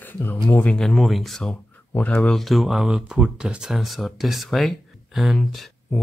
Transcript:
moving and moving. So what I will do, I will put the sensor this way and